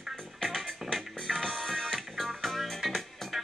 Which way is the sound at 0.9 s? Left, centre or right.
Centre.